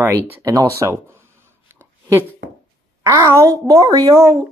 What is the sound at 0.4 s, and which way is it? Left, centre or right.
Speech, right.